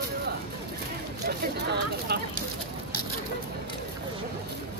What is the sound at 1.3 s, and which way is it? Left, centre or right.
Speech, right.